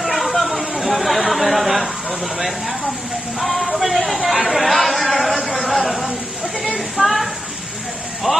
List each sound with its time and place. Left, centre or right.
0.0 s chatter: centre
2.3 s speech: centre
3.3 s a sound: centre
7.0 s speech: centre
8.3 s speech: centre